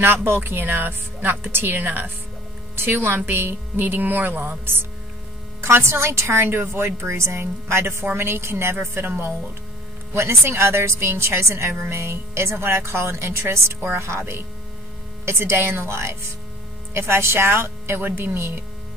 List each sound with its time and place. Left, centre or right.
0.0 s a woman's voice: right
1.8 s speech: right
2.7 s speech: right
3.2 s speech: right
5.6 s a woman's voice: right
10.4 s a woman's voice: right
15.2 s a woman's voice: right